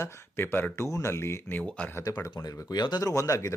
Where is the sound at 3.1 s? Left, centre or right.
Left.